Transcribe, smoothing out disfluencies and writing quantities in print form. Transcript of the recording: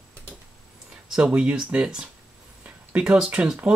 So we use this. Because transpose.